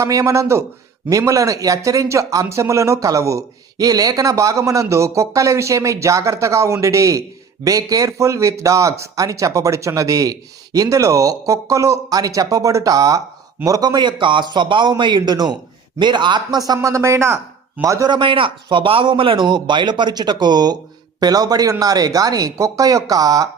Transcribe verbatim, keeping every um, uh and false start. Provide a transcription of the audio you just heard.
సమయమునందు మిమ్ములను హెచ్చరించు అంశములను కలవు. ఈ లేఖన భాగమునందు కుక్కల విషయమై జాగ్రత్తగా ఉండుడి, "Be careful with dogs" అని చెప్పబడుచున్నది. ఇందులో కుక్కలు అని చెప్పబడుట మృగము యొక్క స్వభావమై ఉండును. మీరు ఆత్మ సంబంధమైన మధురమైన స్వభావములను బయలుపరచుటకు పిలువబడి ఉన్నారే గాని కుక్క యొక్క.